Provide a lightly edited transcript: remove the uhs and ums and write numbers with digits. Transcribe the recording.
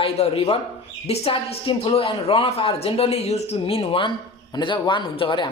By the river. Discharge, stream flow and runoff are generally used to mean one भनेर चाहिँ one हुन्छ अरे।